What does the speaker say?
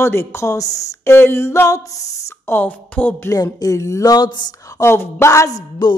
Dey cause a lot of problem, a lot of gbas.